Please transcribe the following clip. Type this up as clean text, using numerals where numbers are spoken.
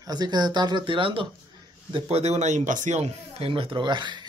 Así que se están retirando después de una invasión en nuestro hogar.